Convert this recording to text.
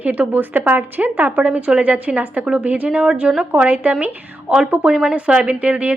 তো বুঝতে পারছেন। তারপর আমি চলে যাচ্ছি নাস্তাগুলো ভেজে নেওয়ার জন্য। কড়াইতে আমি অল্প পরিমাণে সয়াবিন তেল দিয়ে।